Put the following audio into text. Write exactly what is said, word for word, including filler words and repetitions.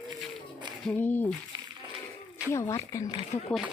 นี่ เที่ยววัดกันค่ะทุกคน